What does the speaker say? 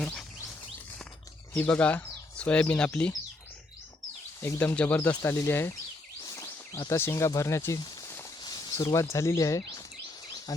ही बघा सोयाबीन आपली एकदम जबरदस्त आलेली आहे. आता शेंगा भरण्याची सुरुवात झालेली आहे. आणि.